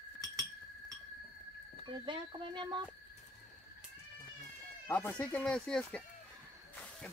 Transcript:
Pues ven a comer, mi amor. Ah, pues sí que me decías que.